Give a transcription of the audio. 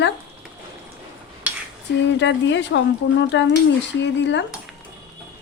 চিনিটা দিয়ে সম্পূর্ণটা আমি মিশিয়ে দিলাম।